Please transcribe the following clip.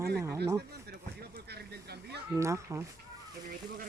หนาวเนาะ นะคะ